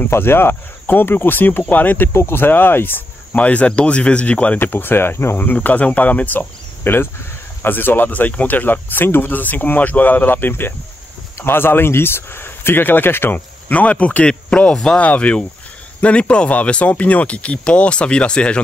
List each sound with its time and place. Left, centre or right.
0.1 s speech: left
2.1 s speech: left
4.6 s speech: left
13.7 s speech: left